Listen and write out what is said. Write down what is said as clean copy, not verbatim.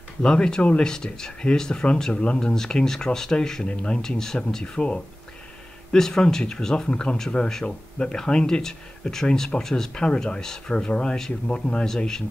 Love it or list it, here's the front of London's King's Cross Station in 1974. This frontage was often controversial, but behind it, a trainspotter's paradise for a variety of modernisation